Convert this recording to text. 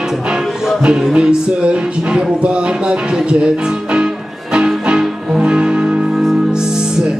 Et les seuls qui ne verront pas ma quéquette, c'est